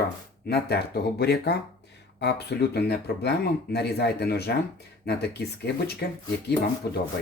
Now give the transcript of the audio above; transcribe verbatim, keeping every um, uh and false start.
Натертого буряка. Абсолютно не проблема. Нарізайте ножем на такі скибочки, які вам подобаються.